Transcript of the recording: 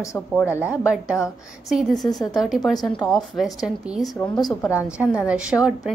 So போடலை. But see, this is 30% off western piece. ரொம்ப சூப்பராக இருந்துச்சு. அந்த ஷர்ட் பிரிண்ட்.